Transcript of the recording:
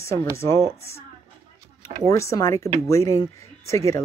Some results, or somebody could be waiting to get a